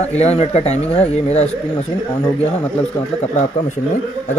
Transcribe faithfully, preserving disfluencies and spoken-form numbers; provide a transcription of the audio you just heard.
Eleven minute का timing है। ये मेरा spin machine on हो गया है, मतलब इसका मतलब कपड़ा आपका मशीन में अगर।